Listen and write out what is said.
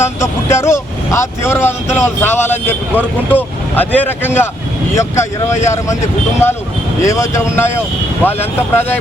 పుట్టారు, ఆ తీవ్రవాదంతో వాళ్ళు సావాలని చెప్పి కోరుకుంటూ, అదే రకంగా ఈ యొక్క 26 మంది కుటుంబాలు ఏవైతే ఉన్నాయో వాళ్ళు ఎంత.